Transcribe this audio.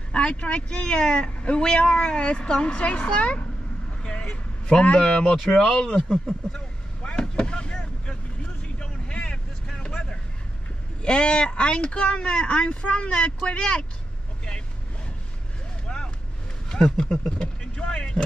I Tracky, we are a storm chaser. Okay. From the Montreal. So why would you come here? Because we usually don't have this kind of weather. Yeah, I'm from Quebec. Okay. Wow. Well, enjoy it.